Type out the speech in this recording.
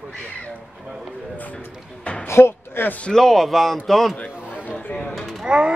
Hot as lava, Anton!